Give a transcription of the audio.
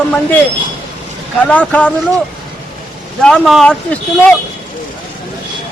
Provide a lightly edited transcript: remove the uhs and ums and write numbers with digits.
మంది కళాకారులు, డ్రామా ఆర్టిస్టులు.